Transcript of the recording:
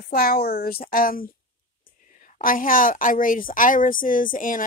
Flowers. I raise irises and